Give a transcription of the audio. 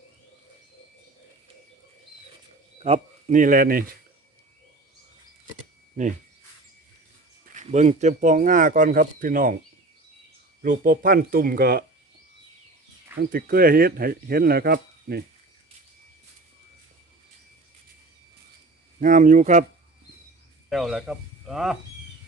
ครับนี่แหละนี่ นี่ เบิ่งเจะปองง่าก่อนครับพี่น้อง รูปพันธ์ตุ่มก็ ทั้งที่เคยเฮ็ดให้เห็นแล้วครับ นี่ งามอยู่ครับ แล้วแหละครับ